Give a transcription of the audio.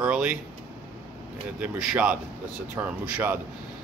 Early. They're mushad. That's the term, mushad.